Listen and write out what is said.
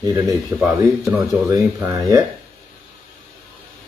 နေ့တစ်နေ့ဖြစ်ပါစေ။ကျွန်တော်ကျော်စိန်ဖန်ရဲ့။